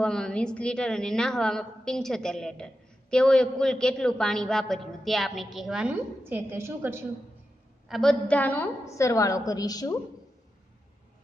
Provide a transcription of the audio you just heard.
20 litre અને નાહવામાં 75 litre. તેઓએ કુલ કેટલું પાણી વાપર્યું તે આપણે કહેવાનું છે. તો શું કરશું? આ બધાનો સરવાળો કરીશું.